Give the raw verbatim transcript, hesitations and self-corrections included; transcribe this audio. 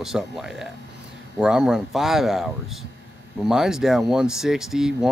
Something like that, where I'm running five hours. But mine's down one sixty,